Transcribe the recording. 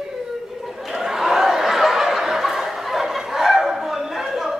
Terrible little.